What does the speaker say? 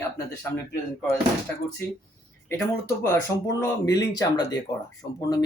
আপনাদের সামনে প্রেজেন্ট করার চেষ্টা করছি। এটা মূলত সম্পূর্ণ মিলিং চামড়া দিয়ে করা, সম্পূর্ণ।